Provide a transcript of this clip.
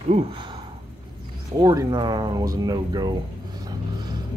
Ooh, 49 was a no-go.